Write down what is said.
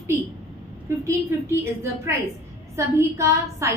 1550 is the price. सभी का।